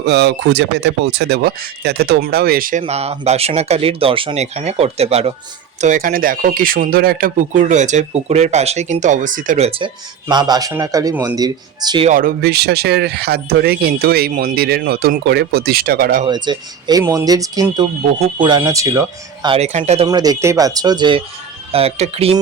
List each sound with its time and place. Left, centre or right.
0.0 s speech: right; by 12.0 s centre
12.0 s speech: right
16.2 s speech: centre
20.1 s speech: centre